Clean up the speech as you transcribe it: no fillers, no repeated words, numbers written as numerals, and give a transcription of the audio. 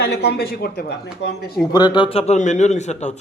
চাইলে কম বেশি করতে পারবেন। আপনি কম বেশি। উপরেরটা হচ্ছে আপনার ম্যানুয়াল, নিচেরটা হচ্ছে।